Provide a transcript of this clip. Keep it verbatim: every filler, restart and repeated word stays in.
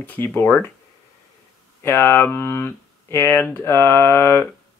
Keyboard. Um, and uh,